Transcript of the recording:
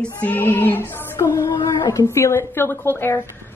Score. I can feel it, feel the cold air.